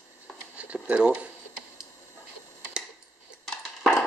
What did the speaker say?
Just clip that off.